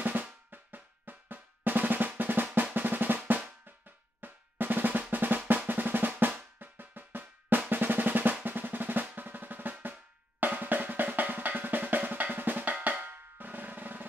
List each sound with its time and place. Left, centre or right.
0.0 s drum: right
5.1 s drum roll: right
5.7 s drum: right
7.7 s drum roll: right
10.4 s drum: right